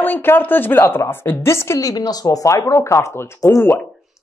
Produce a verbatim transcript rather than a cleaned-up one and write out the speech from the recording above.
Cartilage بالاطراف، ال disc اللي بالنص هو fibrocartilage، قوة.